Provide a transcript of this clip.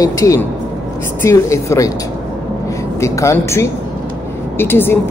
19 still a threat. The country, it is.